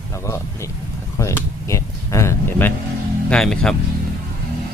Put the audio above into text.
เราก็นี่ค่อยๆแงะเห็นไหม ง่ายไหมครับ